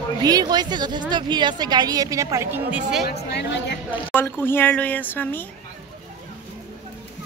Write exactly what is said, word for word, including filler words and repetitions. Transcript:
ভিৰ হৈছে, যথেষ্ট ভিৰ আছে। গাড়ী এইপিনে পাৰ্কিং দিছে। কল কুঁহিয়াৰ লৈ আছোঁ আমি।